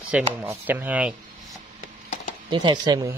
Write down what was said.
C11 120. Tiếp theo C12.